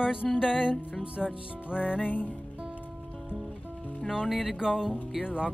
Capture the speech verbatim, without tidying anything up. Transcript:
Person dead from such plenty. No need to go get locked.